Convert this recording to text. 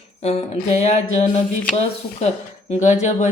जया जनदीप सुख गज.